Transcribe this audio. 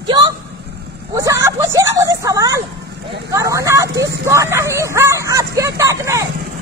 क्यों पूछा? आप पूछिए ना मुझे सवाल, कोरोना किसको नहीं है आज के डेट में?